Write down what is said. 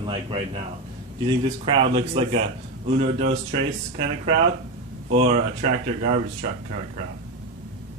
Like right now? Do you think this crowd looks like a uno, dos, tres kind of crowd or a tractor garbage truck kind of crowd?